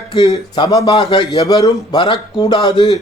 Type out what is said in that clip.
எனக்கு சமமாக எவரும் வரக்கூடாது.